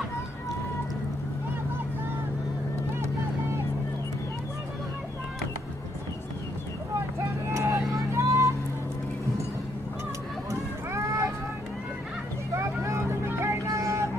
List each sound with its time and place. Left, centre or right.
7.2 s vehicle: right
10.5 s boat: right
12.5 s vehicle: right
13.7 s music: right